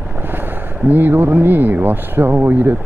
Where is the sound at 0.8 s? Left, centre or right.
Right.